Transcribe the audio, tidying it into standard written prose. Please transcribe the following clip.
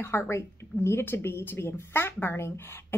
Heart rate needed to be in fat burning. And